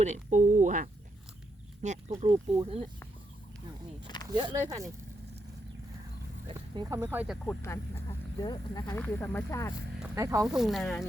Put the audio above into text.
เนี่ยปูค่ะ เนี่ยพวกรูปูนั่นเนี่ย นี่เยอะเลยค่ะนี่ นี่เขาไม่ค่อยจะขุดกันนะคะ เยอะนะคะนี่คือธรรมชาติในท้องทุ่งนา